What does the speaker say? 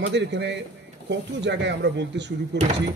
আমাদের এখানে কত জায়গায় আমরা বলতে শুরু করেছি।